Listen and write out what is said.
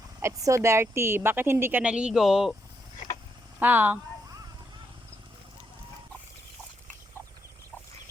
It's so dirty. Bakit hindi ka naligo? Ha?